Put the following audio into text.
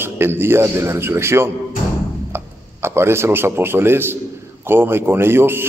El día de la resurrección. Aparecen los apóstoles, come con ellos.